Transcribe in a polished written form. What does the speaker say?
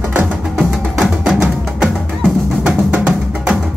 (no speech)